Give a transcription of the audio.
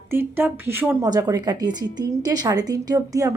রাত্রিটা ভীষণ মজা করে কাটিয়েছি। 3টে 3:30 অবধি আমরা।